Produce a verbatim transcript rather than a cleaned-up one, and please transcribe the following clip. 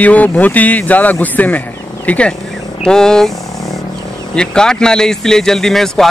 वो बहुत ही ज़्यादा गुस्से में है, ठीक है। तो ये काट ना ले इसलिए जल्दी मैं इसको।